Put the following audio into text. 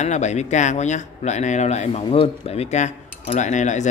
Là 70k các bác nhá. Loại này là loại mỏng hơn 70k, còn loại này loại dày.